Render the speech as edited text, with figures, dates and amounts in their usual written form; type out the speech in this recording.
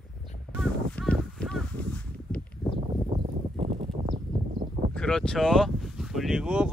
그렇죠. 돌리고.